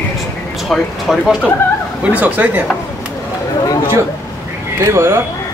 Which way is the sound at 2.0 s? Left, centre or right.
Centre.